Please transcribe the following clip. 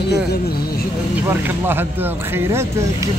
تبارك الله هاد الخيرات.